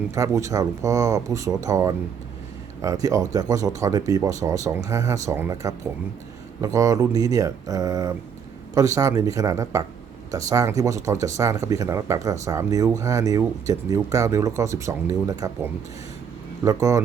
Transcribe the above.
พระบูชาหลวงพ่อพุทธโสธร ที่ออกจากวัดโสธรในปีพศ 2552 นะครับผมแล้วก็รุ่นนี้เนี่ย เท่าที่ทราบเนี่ยมีขนาดหน้าตักจัดสร้างที่วัดโสธรจัดสร้างนะครับมีขนาดหน้าตักตั้งแต่3นิ้ว 5 นิ้ว 7 นิ้ว 9 นิ้วแล้วก็ 12 นิ้วนะครับผม แล้วก็